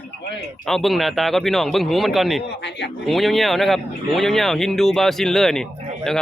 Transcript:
เอาเบิ้งหน้าตาก่อนพี่น้องเบิ้งหูมันก่อนนี่ หูยาวๆนะครับหูยาวๆฮินดูบราซิลเลยนี่นะครับ